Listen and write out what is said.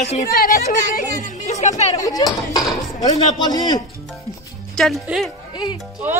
Parachute उसका parachute. अरे नेपाली चल।